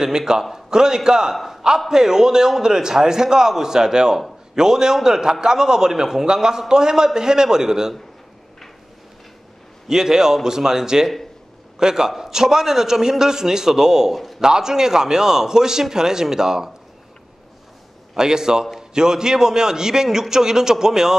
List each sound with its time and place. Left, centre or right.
0.0 s a man's voice: centre
1.3 s a man's voice: centre
1.9 s a man's voice: centre
9.8 s a man's voice: centre
18.1 s a man's voice: centre